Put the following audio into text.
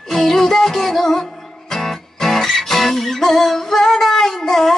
いるだけの暇はないな。